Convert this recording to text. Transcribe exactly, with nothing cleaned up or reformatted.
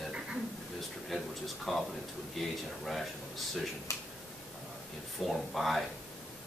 That Mister Edwards is competent to engage in a rational decision uh, informed by